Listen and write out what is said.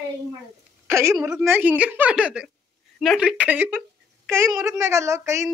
ಕೈ ಮುರಿದ್ಮ್ಯಾಗ ಹಿಂಗೆ ಮಾಡೋದು ನೋಡ್ರಿ. ಕೈ ಮುರಿದ್ಮ್ಯಾಗ ಅಲ್ಲ, ಕೈ.